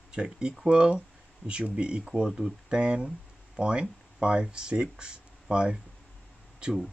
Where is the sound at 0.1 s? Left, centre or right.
Centre.